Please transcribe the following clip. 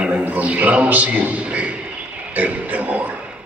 Encontramos siempre el temor.